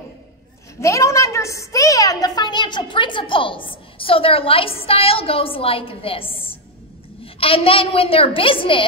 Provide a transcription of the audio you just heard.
They don't understand the financial principles. So their lifestyle goes like this. And then when their business